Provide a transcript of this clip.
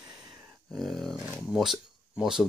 Most of